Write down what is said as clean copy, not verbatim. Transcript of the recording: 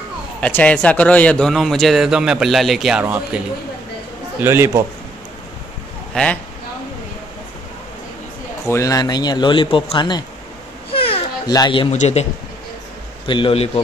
अच्छा ऐसा करो, ये दोनों मुझे दे दो, मैं पल्ला लेके आ रहा हूँ आपके लिए। लॉलीपॉप है, खोलना नहीं है। लॉलीपॉप खाना है? ला ये मुझे दे, फिर लॉलीपॉप।